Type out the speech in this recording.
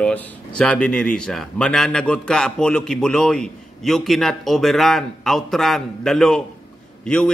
Sabi ni Risa, mananagot ka, Apollo Quiboloy. You cannot overrun, outrun the law. You